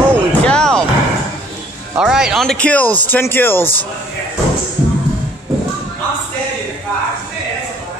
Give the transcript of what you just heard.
Holy cow. All right, on to kills, 10 kills. I'm steady at 5.